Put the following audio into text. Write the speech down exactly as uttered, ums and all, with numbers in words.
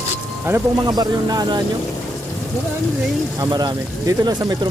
Ano pong mga baryo na ano nyo? Marami rin. Ah, marami. Dito lang sa Metro.